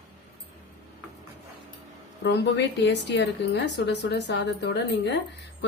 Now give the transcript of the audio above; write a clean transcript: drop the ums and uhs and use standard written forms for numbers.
ரொம்பவே டேஸ்டியா இருக்குங்க. சுட சுட சாதத்தோட நீங்க